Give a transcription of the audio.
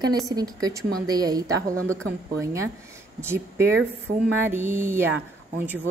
Nesse link que eu te mandei aí, tá rolando campanha de perfumaria, onde